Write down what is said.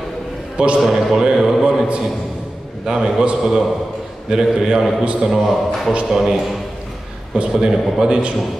Poštovani kolege odbornici, dame i gospodo, direktori javnih ustanova, poštovani gospodine Popadiću.